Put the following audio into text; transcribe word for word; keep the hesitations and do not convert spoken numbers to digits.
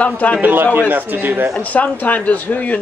You've been lucky enough to do that. And sometimes it's who you.